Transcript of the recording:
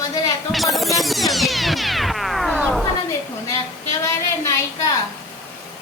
আমাদের এত গরম লাগছে, দেখুন কোমরখানা দেখুন, একেবারে নায়িকা।